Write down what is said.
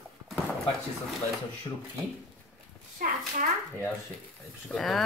Popatrzcie, co tutaj są śrubki. Szafa. Ja już się przygotowałem.